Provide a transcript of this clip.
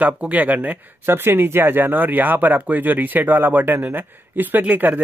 तो आपको क्या करना है, सबसे नीचे आ जाना और यहाँ पर आपको ये जो रीसेट वाला बटन है ना, इस पर क्लिक कर देना।